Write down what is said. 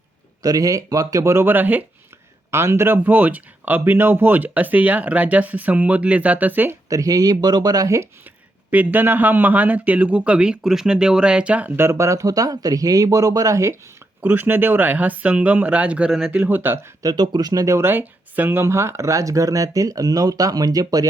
तर हे वाक्य बरोबर आहे. आंध्र भोज, अभिनव भोज असे या राजास संबोधले जात असे, तर हेही बरोबर आहे. पेद्दना हा महान तेलुगू कवी कृष्णदेवरायाच्या दरबारात होता, तर हेही बरोबर आहे. कृष्णदेवराय हा संगम राजघराण्यातील होता, तर तो कृष्णदेवराय संगम हा राजघराण्यातील नव्हता, म्हणजे पर्याय.